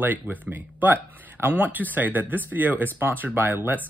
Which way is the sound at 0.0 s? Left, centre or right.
Right.